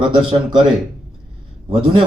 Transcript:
પ્રદર્શન કરે, વધુને.